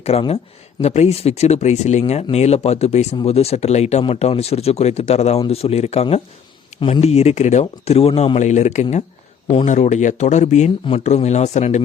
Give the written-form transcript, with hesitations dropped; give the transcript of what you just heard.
இருக்கிறாங்க. இந்த price fixed price இல்லைங்க. நேரில் பார்த்து பேசும்போது சற்று லைட்டாக மட்டும் அனுசரித்து குறைத்து தரதாக வந்து சொல்லியிருக்காங்க. வண்டி இருக்கிற இடம் திருவண்ணாமலையில் இருக்குங்க. ஓனருடைய தொடர்பு எண் மற்றும் விலாசம் ரெண்டுமே.